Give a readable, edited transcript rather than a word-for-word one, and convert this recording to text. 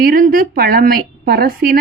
விருந்து பழமை பரசின.